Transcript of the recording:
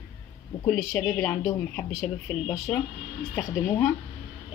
وكل الشباب اللي عندهم حب شباب في البشرة يستخدموها.